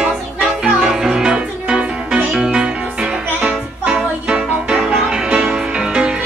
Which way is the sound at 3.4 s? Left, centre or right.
Right.